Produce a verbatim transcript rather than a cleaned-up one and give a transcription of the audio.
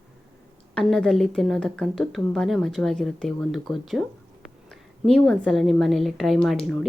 ಅನ್ನದಲ್ಲಿ ತಿನ್ನೋದಕ್ಕಂತೂ ತುಂಬಾ ಮಜವಾಗಿರುತ್ತೆ ಒಂದು ಗೊಜ್ಜು. ನೀವು ಒಂದ್ಸಲ ನಿಮ್ಮ ಮನೆಯಲ್ಲಿ ಟ್ರೈ ಮಾಡಿ ನೋಡಿ.